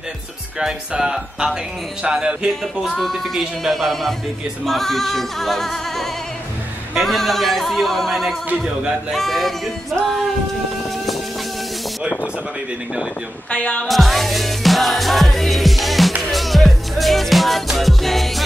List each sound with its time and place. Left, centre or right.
0.6 s speech: centre
13.5 s music: centre
13.8 s music: centre